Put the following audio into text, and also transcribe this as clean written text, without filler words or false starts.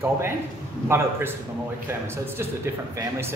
Gold Band, part of the Pristipomoides family. So it's just a different family.